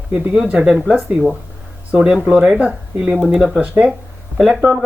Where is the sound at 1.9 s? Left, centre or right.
Centre.